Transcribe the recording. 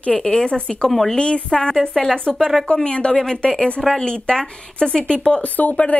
Que es así como lisa. Se la súper recomiendo, obviamente es ralita, es así tipo súper.